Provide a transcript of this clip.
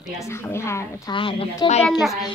This is how we had to fight this.